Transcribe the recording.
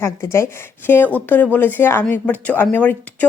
থাকতে চাই। সে উত্তরে বলেছে, আমি আবার একটু।